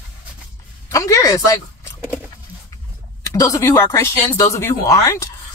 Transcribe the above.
I'm curious, like, those of you who are Christians, those of you who aren't.